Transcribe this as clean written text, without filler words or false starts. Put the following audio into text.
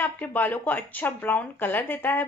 आपके बालों को अच्छा ब्राउन कलर देता है।